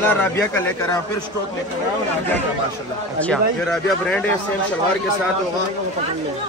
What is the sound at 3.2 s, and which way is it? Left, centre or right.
Speech, centre.